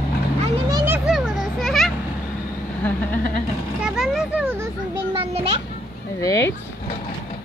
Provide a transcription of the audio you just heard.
Anneme nasıl vurursun ha? Sen bana nasıl vurursun benim anneme? Evet.